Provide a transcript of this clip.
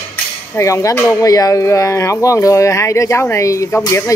Cái gồng gánh luôn bây giờ không có con thừa hai đứa cháu này công việc nó.